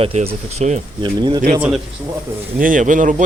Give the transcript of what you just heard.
Давайте я зафіксую. Ні, мені не Дивіться. Треба не фіксувати. Ні, ви на роботі.